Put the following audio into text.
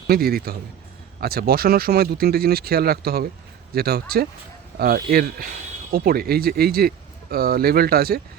দিয়ে দিতে হবে। আচ্ছা, বসানোর সময় দু তিনটে জিনিস খেয়াল রাখতে হবে, যেটা হচ্ছে এর ওপরে এই যে লেভেলটা আছে।